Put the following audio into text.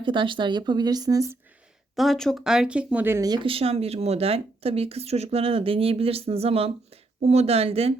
Arkadaşlar yapabilirsiniz. Daha çok erkek modeline yakışan bir model. Tabii kız çocuklarına da deneyebilirsiniz ama bu modelde.